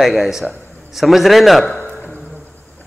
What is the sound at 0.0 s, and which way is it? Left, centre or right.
A man's voice, centre.